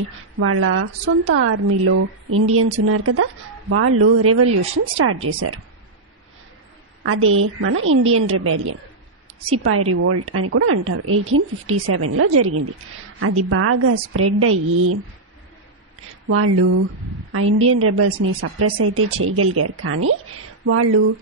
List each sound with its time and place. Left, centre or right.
0.4 s a woman's voice: right
7.0 s a woman's voice: right
16.3 s a woman's voice: right